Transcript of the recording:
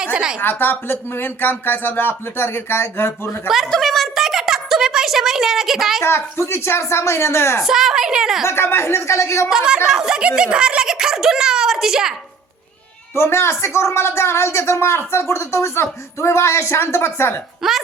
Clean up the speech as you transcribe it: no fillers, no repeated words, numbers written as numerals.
नाही. आता आपलं मेन काम काय चालू आहे? आपलं टार्गेट काय? घर पूर्ण करायचं. पर तुम्ही म्हणताय का टाक तुम्ही पैसे महिन्यानं की काय? टाकतो की 4-6 महिन्यानं. 6 महिन्यानं. मग काय महिन्यात काय लगे का? तवर भाऊजा किती घर लागे खर्जून नावावर तिच्या. तुम्ही असे करून मला जाणायला देत मारचाल कुठं? तुम्ही बाया शांत बसाल. मार.